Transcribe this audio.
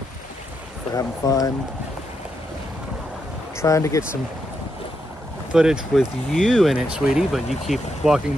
We're having fun. Trying to get some footage with you in it, sweetie, but you keep walking